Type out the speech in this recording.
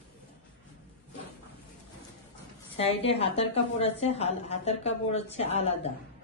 সাইডে হাতার কাপড় আছে, হাতার কাপড় হচ্ছে আলাদা।